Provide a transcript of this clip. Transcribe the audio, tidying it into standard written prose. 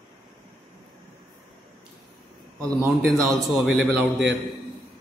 All the mountains are also available out there.